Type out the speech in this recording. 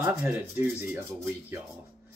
I've had a doozy of a week, y'all.